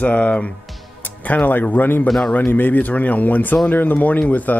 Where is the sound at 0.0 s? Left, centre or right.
Left.